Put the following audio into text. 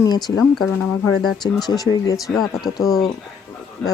নিয়েছিলাম, কারণ আমার ঘরে দারচিনি শেষ হয়ে গিয়েছিল, আপাতত।